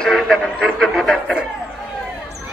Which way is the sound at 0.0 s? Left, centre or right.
Centre.